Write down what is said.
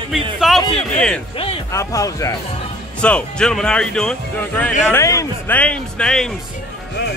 Me salty again. I apologize. So, gentlemen, how are you doing? Doing great. Names, names, names.